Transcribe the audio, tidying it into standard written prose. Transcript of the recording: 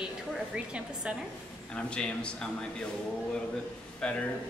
Tour of Reed Campus Center. And I'm James. I might be a little bit better.